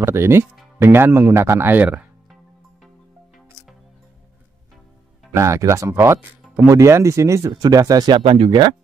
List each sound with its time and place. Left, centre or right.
0.0 s speech: right
5.3 s speech: right
8.1 s speech: right